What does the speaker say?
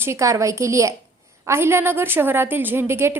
कारवाई केली आहे. अहिल्यानगर शहरातील झेंडीगेट.